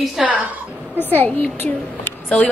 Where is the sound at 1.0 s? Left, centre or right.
Left.